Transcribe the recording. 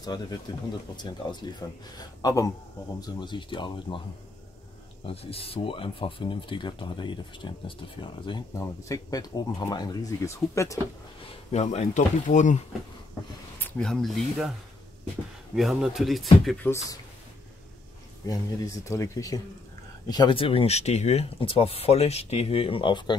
Strada wird den 100% ausliefern. Aber warum soll man sich die Arbeit machen? Das ist so einfach vernünftig, ich glaube, da hat ja jeder Verständnis dafür. Also hinten haben wir das Heckbett, oben haben wir ein riesiges Hubbett. Wir haben einen Doppelboden, wir haben Leder, wir haben natürlich CP Plus. Wir haben hier diese tolle Küche. Ich habe jetzt übrigens Stehhöhe, und zwar volle Stehhöhe im Aufgang.